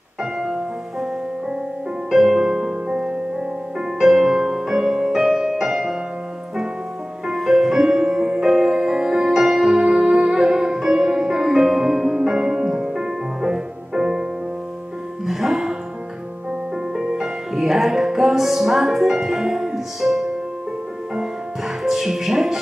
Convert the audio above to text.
Mrok, jak kosmaty pies, patrzy wrześniu.